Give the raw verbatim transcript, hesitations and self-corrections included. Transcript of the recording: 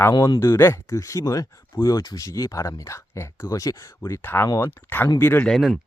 당원들의 그 힘을 보여주시기 바랍니다. 예, 그것이 우리 당원 당비를 내는.